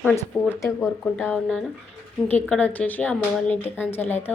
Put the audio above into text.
మనస్ఫూర్తిగా కోరుకుంటా ఉన్నాను. ఇంక ఇక్కడ వచ్చేసి అమ్మ వాళ్ళ ఇంటి కంచెలు అయితే.